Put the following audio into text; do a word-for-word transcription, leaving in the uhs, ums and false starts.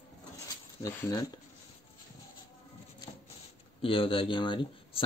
एक मिनट, ये हो जाएगी हमारी।